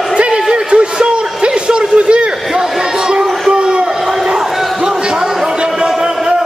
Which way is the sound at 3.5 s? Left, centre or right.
Right.